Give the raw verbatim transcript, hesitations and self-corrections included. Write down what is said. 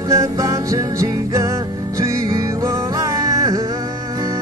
的放成情歌，属于我来。